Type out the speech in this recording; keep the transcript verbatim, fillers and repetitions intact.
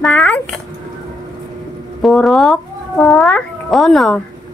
Bag. Purok. Four. Uno.